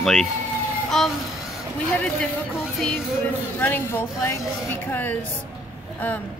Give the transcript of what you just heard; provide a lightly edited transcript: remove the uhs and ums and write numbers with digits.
We had a difficulty with running both legs because